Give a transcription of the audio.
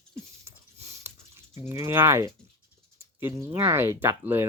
กินง่ายๆ กินง่ายจัดเลย